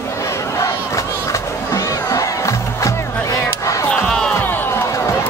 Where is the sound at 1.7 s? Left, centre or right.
Left.